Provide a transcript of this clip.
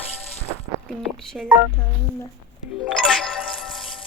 Günlük şeyleri de alalım da.